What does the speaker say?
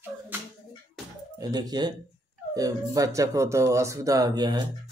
ये देखिए, ये बच्चा को तो असुविधा आ गया है।